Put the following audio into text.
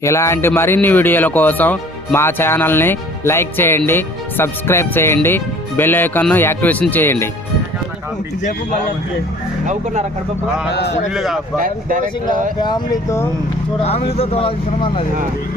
ఇలాంటి మరిన్ని వీడియోల కోసం మా ఛానల్ని లైక్ చేయండి, సబ్స్క్రైబ్ చేయండి, బెల్ ఐకాన్ను యాక్టివేషన్ చేయండి. నవ్వుకున్నారా కడుపు? ఫ్యామిలీతో చూడాల్సిన సినిమా అన్నది.